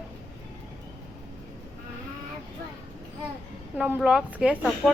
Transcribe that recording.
ನಮ್ಮ ವ್ಲಾಗ್ಸ್ಗೆ ಸಪೋರ್ಟ್.